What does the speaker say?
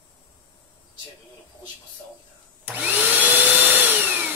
제 눈으로 보고 싶었사옵니다.